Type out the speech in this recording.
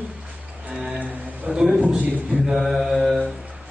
Atao hoe procédure.